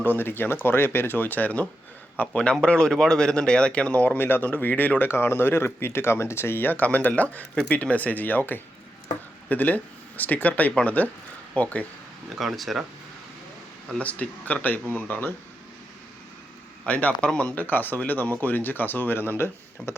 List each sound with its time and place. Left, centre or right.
0.0 s speech: left
4.2 s speech: left
12.3 s speech: centre
14.0 s speech: left
16.8 s speech: left